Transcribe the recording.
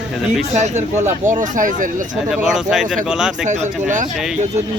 Big সাইজের গলা, বড় সাইজের, ছোট গলা, বড় সাইজের গলা দেখতে পাচ্ছেন, সেই। কেউ যদি।